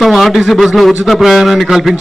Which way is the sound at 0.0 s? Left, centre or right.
Centre.